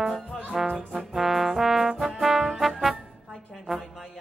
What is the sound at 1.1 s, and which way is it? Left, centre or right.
Trombone, centre.